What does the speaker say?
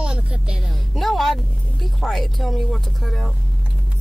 Want to cut that out. No, I be quiet. Tell me what to cut out.